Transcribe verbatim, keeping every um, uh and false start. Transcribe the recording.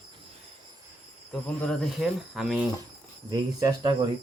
তো বন্ধুরা দেখেন, আমি দেখি চেষ্টা করি।